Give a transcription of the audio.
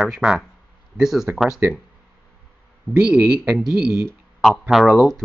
IrishMath. This is the question. BA and DE are parallel to